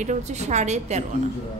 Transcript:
এটা হচ্ছে 13.5 আনা।